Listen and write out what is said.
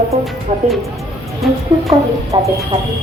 ভাবেই প্রস্তুত করে তাদের হাতে।